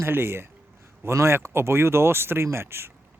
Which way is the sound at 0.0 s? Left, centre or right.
Right.